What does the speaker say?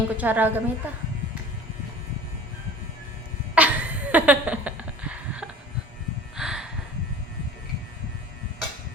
Kutsara gamita.